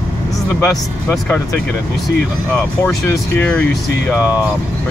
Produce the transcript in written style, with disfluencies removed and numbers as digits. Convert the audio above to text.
This is the best car to take it in. You see Porsches here, you see